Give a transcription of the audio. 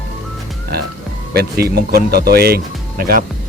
เป็นสิริมงคลต่อตัวเองนะครับ